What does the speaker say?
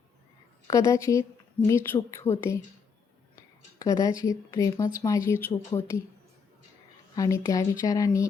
कदाचित मी चूक होते. कदाचित प्रेमच माझी चूक होती. आणि त्या विचारांनी.